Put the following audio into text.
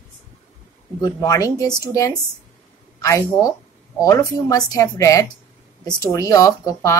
Good morning, dear students. I hope all of you must have read the story of Gopal